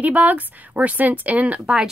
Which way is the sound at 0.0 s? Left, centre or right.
Right.